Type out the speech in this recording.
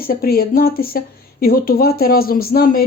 Приєднатися і готувати разом з нами.